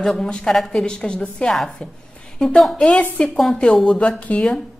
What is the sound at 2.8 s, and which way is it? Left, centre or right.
A woman's voice, centre.